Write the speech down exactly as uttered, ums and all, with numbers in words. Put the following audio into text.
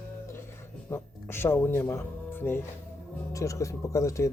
No, szału nie ma w niej. Ciężko jest mi pokazać to.